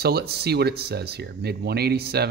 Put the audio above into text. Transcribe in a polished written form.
So let's see what it says here. Mid 187.